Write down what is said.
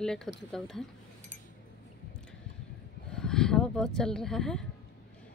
Late हो चुका उधर, हवा बहुत चल रहा है।